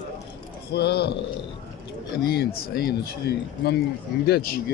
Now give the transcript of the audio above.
خويا 80 90 هادشي. ما مقادش.